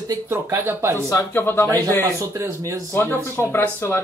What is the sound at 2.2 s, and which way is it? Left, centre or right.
Speech, right.